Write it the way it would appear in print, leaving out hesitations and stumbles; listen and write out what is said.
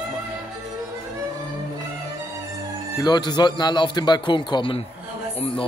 Die Leute sollten alle auf den Balkon kommen. Um 9.